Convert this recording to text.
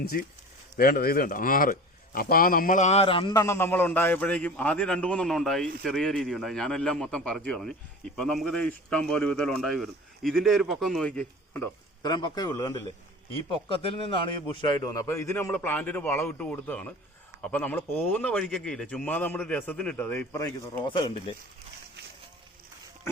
5, വേണ്ടത് ഇത് കണ്ടോ 6. അപ്പോൾ ആ നമ്മൾ ആ രണ്ടെണ്ണം നമ്മൾ ഉണ്ടായപ്പോഴേക്കും ആദ്യം 2-3 എണ്ണം ഉണ്ടായി, ചെറിയ രീതി ഉണ്ടായി. ഞാനെല്ലാം മൊത്തം പറിച്ചു കളഞ്ഞ്. ഇപ്പം നമുക്കിത് ഇഷ്ടം പോലെ ഇതെല്ലാം ഉണ്ടായി വരുന്നു. ഇതിന്റെ ഒരു പൊക്കം നോക്കിക്കേ, കണ്ടോ, ഇത്രയും പൊക്കമേ ഉള്ളൂ, കണ്ടില്ലേ? ഈ പൊക്കത്തിൽ നിന്നാണ് ഈ ബുഷായിട്ട് വന്നത്. അപ്പോൾ ഇതിന് നമ്മൾ പ്ലാന്റിന് വളമിട്ട് കൊടുത്തതാണ്. അപ്പോൾ നമ്മൾ പോകുന്ന വഴിക്കൊക്കെ ഇല്ലേ, ചുമ്മാ നമ്മൾ രസത്തിനിട്ടത്. ഇപ്പുറം നിൽക്കുന്ന റോസ കണ്ടില്ലേ?